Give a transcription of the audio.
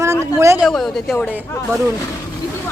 मुळे देव होते तेवढे भरून.